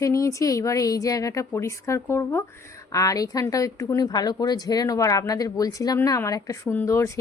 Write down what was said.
নিয়েছি, এইবারে এই জায়গাটা পরিষ্কার করব। আর এইখানটাও একটুখানি ভালো করে ঝেড়ে নেবো। আর আপনাদের বলছিলাম না, আমার একটা সুন্দর সেই